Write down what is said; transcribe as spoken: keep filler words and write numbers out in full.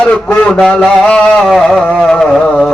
कोणाला.